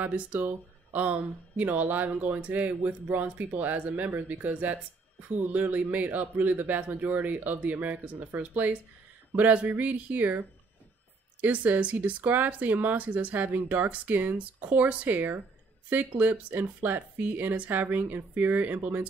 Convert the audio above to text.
Is still, you know, alive and going today with bronze people as the members, because that's who literally made up really the vast majority of the Americas in the first place. But as we read here, it says he describes the Yamassees as having dark skins, coarse hair, thick lips, and flat feet, and as having inferior implements.